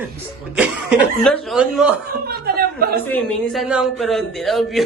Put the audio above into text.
Blush on mo. Swimming ni Sanong, pero hindi na obvious.